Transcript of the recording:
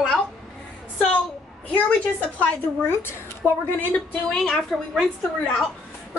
Out. So here we just applied the root. What we're going to end up doing after we rinse the root out, we're